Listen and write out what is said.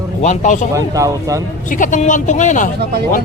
1,000. 1,000. Sikat ang 1,2 ngayon ah.